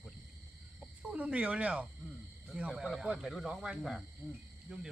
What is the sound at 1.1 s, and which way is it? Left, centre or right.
Speech, centre.